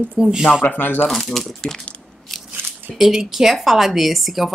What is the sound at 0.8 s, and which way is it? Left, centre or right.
Speech, left.